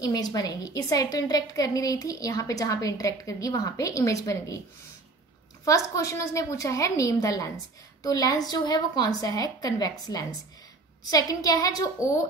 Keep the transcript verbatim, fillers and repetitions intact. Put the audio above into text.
Image बनेगी। इस side तो इंटरेक्ट कर नहीं रही थी, यहाँ पे जहाँ पे इंटरेक्ट कर गई वहां पे इमेज बन गई। फर्स्ट क्वेश्चन उसने पूछा है name the lens. तो लेंस जो है वो कौन सा है, convex lens. Second क्या है, जो ओ।